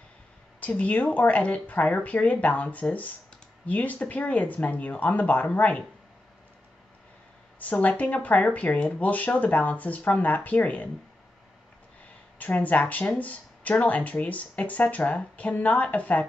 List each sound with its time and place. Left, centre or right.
0.6 s speech: left
7.5 s speech: left
12.4 s speech: left